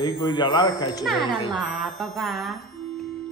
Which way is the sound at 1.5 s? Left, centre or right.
Centre.